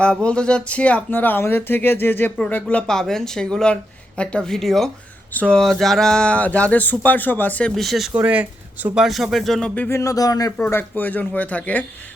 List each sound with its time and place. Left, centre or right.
0.0 s speech: centre
2.6 s speech: centre
5.3 s speech: left
5.5 s speech: centre; by 7.7 s left
7.8 s speech: centre
8.1 s speech: right
9.0 s speech: centre
9.9 s speech: left
10.7 s speech: left